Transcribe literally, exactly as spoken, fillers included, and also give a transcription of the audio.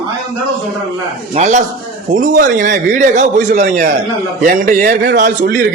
ஆயிரம் தடவை சொல்றேன்ல. நல்லா புழுவாதீங்கண்ணே, வீடியோக்காக போய் சொல்லாதீங்க. என்கிட்ட ஏற்கனவே ஒரு ஆள் சொல்லியிருக்கு.